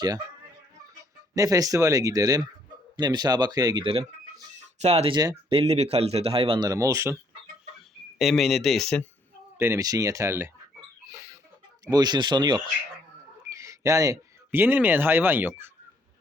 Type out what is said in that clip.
Ya. Ne festivale giderim, ne müsabakaya giderim. Sadece belli bir kalitede hayvanlarım olsun. Emeğini değsin. Benim için yeterli. Bu işin sonu yok. Yani yenilmeyen hayvan yok.